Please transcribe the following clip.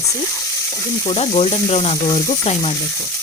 ಇದನ್ನು ಕೂಡ golden brown ಆಗೋವರೆಗೂ ಫ್ರೈ ಮಾಡಬೇಕು.